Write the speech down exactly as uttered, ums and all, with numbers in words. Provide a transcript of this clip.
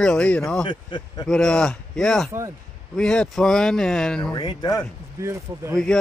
Really, you know. But uh, yeah, Fun. We had fun and, And we ain't done. It's a beautiful day. We got.